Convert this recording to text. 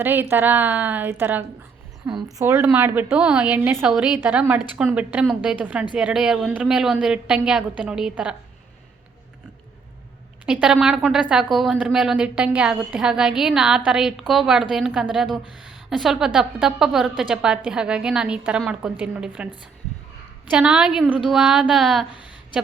ಈ ಥರ ಫೋಲ್ಡ್ ಮಾಡಿಬಿಟ್ಟು ಎಣ್ಣೆ ಸವರಿ ಈ ಥರ ಮಡ್ಚ್ಕೊಂಡು ಬಿಟ್ಟರೆ ಮುಗ್ದೋಯ್ತು ಫ್ರೆಂಡ್ಸ್. ಎರಡು ಒಂದ್ರ ಮೇಲೆ ಒಂದು ಇಟ್ಟಂಗೆ ಆಗುತ್ತೆ ನೋಡಿ. ಈ ಥರ ಮಾಡಿಕೊಂಡ್ರೆ ಸಾಕು, ಒಂದ್ರ ಮೇಲೆ ಒಂದು ಇಟ್ಟಂಗೆ ಆಗುತ್ತೆ. ಹಾಗಾಗಿ ಆ ಥರ ಇಟ್ಕೋಬಾರ್ದು, ಏನಕ್ಕಂದರೆ ಅದು ಸ್ವಲ್ಪ ದಪ್ಪ ದಪ್ಪ ಬರುತ್ತೆ ಚಪಾತಿ. ಹಾಗಾಗಿ ನಾನು ಈ ಥರ ಮಾಡ್ಕೊತೀನಿ ನೋಡಿ ಫ್ರೆಂಡ್ಸ್. ಚೆನ್ನಾಗಿ ಮೃದುವಾದ.